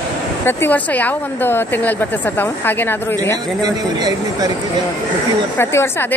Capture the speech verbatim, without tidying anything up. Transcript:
ಪ್ರತಿ ವರ್ಷ ಯಾವ ಒಂದು ತಿಂಗಳಲ್ಲಿ ಬರ್ತದೆ ಸರ್ ತಾವು? ಹಾಗೇನಾದರೂ ಇದೆಯಾ? ಜನವರಿ ಐದನೇ ತಾರೀಕಿಗೆ ಪ್ರತಿ ವರ್ಷ. ಪ್ರತಿ ವರ್ಷ ಅದೇ.